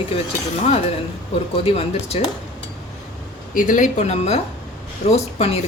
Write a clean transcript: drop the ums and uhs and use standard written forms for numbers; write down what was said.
வச்சுட்டு இருந்தோம். அது ஒரு கொதி வந்துருச்சு. இதில் இப்போ நம்ம ரோஸ்ட் பண்ணியிருக்க.